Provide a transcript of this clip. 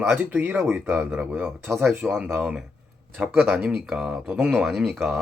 아직도 일하고 있다 하더라고요. 자살쇼 한 다음에. 잡것 아닙니까? 도둑놈 아닙니까?